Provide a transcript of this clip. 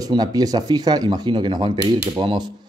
Es una pieza fija, imagino que nos va a impedir que podamos